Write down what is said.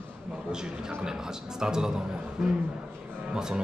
まあ、50年100年のスタートだと思うので、まあ、その。